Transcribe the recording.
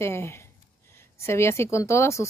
Se ve así con todas sus